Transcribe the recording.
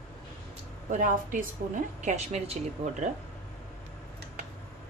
ஒரு half teaspoon Kashmiri chilli powder.